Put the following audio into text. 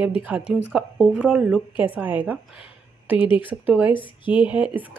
अब दिखाती हूँ इसका ओवरऑल लुक कैसा आएगा। तो ये देख सकते हो गाइस, ये है इसका।